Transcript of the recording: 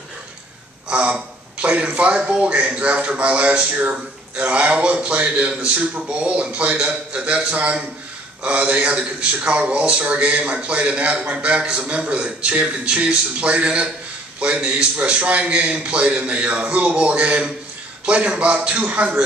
Played in 5 bowl games after my last year at Iowa. Played in the Super Bowl and played that at that time. They had the Chicago All-Star Game. I played in that. Went back as a member of the Champion Chiefs and played in it. Played in the East-West Shrine Game. Played in the Hula Bowl game. Played in about 200.